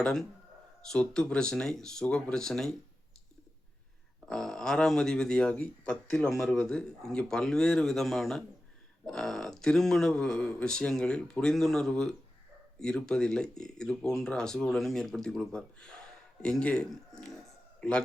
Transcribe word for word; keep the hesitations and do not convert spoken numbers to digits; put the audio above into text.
கடன், சொத்து பிரச்சனை, சுக பிரச்சனை, ஆறாம் அதிபதியாகி பத்தில் அமர்வது இங்கே பல்வேறு விதமான திருமண விஷயங்களில் புரிந்துணர்வு இருப்பதில்லை. இது போன்ற அசுப பலனும் ஏற்படுத்தி கொடுப்பார். இங்கே.